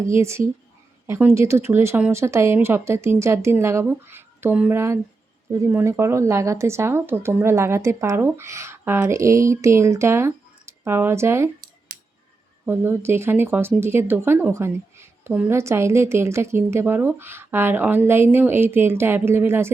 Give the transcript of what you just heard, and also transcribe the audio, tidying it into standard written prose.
লাগিয়েছি। এখন যেহেতু চুলের সমস্যা, তাই আমি সপ্তাহে 3-4 দিন লাগাবো। তোমরা যদি মনে করো লাগাতে চাও তো তোমরা লাগাতে পারো। আর এই তেলটা পাওয়া যায় হলো যেখানে কসমেটিকের দোকান ওখানে। তোমরা চাইলে তেলটা কিনতে পারো। আর অনলাইনেও এই তেলটা অ্যাভেলেবেল আছে।